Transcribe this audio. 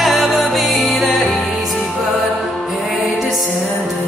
Ever be that easy, but hey, descending.